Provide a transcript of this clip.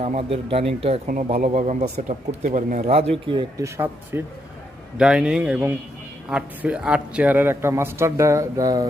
আমাদের ডাইনিংটা এখনও ভালোভাবে আমরা সেট আপ করতে পারি না। রাজকীয় একটি 7 ফিট ডাইনিং এবং 8 চেয়ারের একটা মাস্টার।